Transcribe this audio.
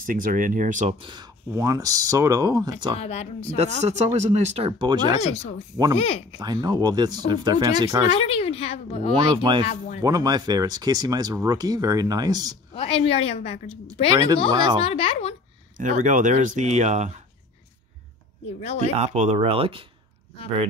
Things are in here. So Juan Soto. That's not a bad one to start off. That's always a nice start. Bo Jackson. Why are they so thick? I know. Well, that's if they're fancy cards. I don't even have a One of my favorites. Casey Mize rookie. Very nice. Oh, and we already have a backwards. Brandon Lowe. That's not a bad one. And there we go. There's the relic. The Oppo, the relic. Very